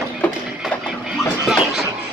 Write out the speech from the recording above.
1,000.